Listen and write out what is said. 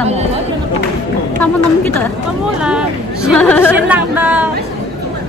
ལྷ་མོ་ནམ་གྱི་ད། ལྷ་མོ་ལ་གཞས་གནང་ད།